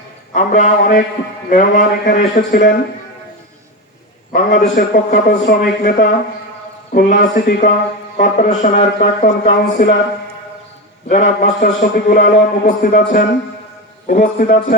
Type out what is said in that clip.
আমরা অনেক মেহমান এখানে এসেছিলেন। বাংলাদেশের প্রখ্যাত শ্রমিক নেতা, খুলনা সিটি কর্পোরেশনের প্রাক্তন কাউন্সিলর জনাব মাস্টার শফিকুল আলম উপস্থিত আছেন।